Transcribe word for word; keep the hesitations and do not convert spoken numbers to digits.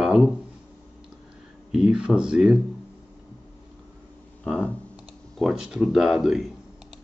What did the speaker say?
E fazer a corte extrudado aí.